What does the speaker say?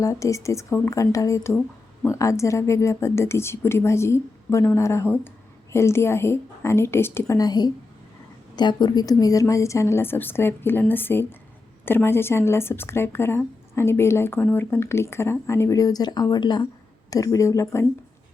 तेच तेच खाऊन कंटाळा येतो. मग आज जरा वेगळ्या पद्धतीची पुरी भाजी बनवणार आहोत. हेल्दी आहे आणि टेस्टी पण आहे. त्यापूर्वी तुम्ही जर माझ्या चॅनलला सबस्क्राईब केलं नसेल तर माझ्या चॅनलला सबस्क्राईब करा आणि बेल आयकॉनवर पण क्लिक करा आणि व्हिडिओ जर आवडला तर व्हिडिओला पण.